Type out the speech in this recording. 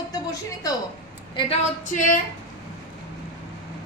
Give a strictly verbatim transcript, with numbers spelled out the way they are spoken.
করতে বসিনি তো। এটা হচ্ছে।